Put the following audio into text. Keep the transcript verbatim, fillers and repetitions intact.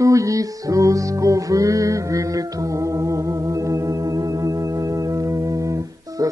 Iisus cuvântul. Să